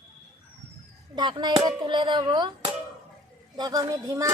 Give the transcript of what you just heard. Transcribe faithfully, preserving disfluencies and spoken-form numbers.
ঢাকনা এবার তুলে দেবো। দেখো আমি ধিমা।